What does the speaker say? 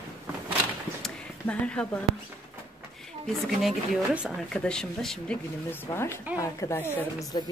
Merhaba. Biz güne gidiyoruz. Arkadaşımla şimdi günümüz var. Arkadaşlarımızla.